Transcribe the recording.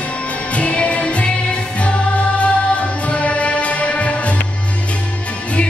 In this whole world.